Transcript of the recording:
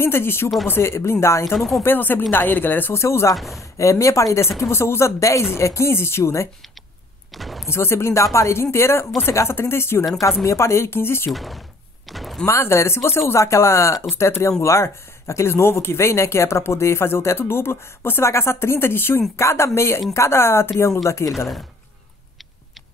30 de steel pra você blindar. Então não compensa você blindar ele, galera. Se você usar meia parede dessa aqui, você usa 10, 15 steel, né? E se você blindar a parede inteira, você gasta 30 steel, né? No caso, meia parede, 15 steel. Mas, galera, se você usar os teto triangular, aqueles novos que vem, né? Que é pra poder fazer o teto duplo, você vai gastar 30 de steel em cada triângulo daquele, galera.